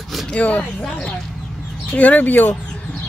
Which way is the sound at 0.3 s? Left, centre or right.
Centre.